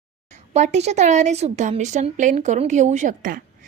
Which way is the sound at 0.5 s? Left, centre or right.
Right.